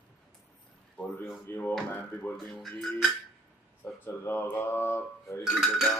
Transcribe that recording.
बोल रही होंगी वो, मैम भी बोल रही होंगी, सब चल रहा होगा। वेरी गुड बेटा।